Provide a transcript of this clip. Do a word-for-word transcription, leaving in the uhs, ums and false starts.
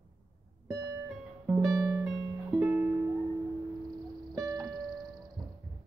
(no speech)